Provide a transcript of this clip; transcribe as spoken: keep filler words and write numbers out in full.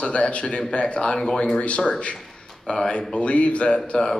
That should impact ongoing research. Uh, I believe that uh,